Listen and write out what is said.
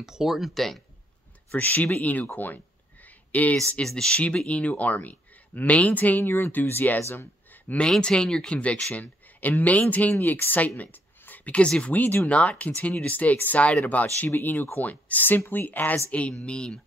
Important thing for Shiba Inu coin is the Shiba Inu army. Maintain your enthusiasm, maintain your conviction, and maintain the excitement. Because if we do not continue to stay excited about Shiba Inu coin simply as a meme